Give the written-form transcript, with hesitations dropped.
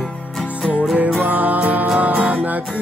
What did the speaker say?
それはなく。